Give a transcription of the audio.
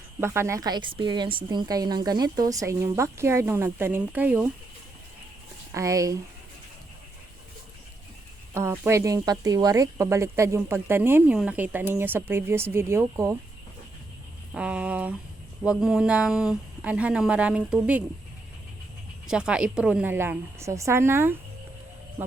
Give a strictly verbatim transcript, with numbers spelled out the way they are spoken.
Baka naka-experience din kayo ng ganito sa inyong backyard nung nagtanim kayo. Ay uh, pwedeng patiwarik, pabaliktad yung pagtanim, yung nakita ninyo sa previous video ko. Uh, wag munang anhan ng maraming tubig. Tsaka i-prune na lang. So sana.